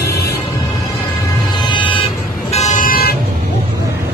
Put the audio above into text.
(no speech)